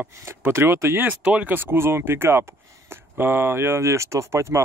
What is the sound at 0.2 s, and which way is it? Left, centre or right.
Speech, right.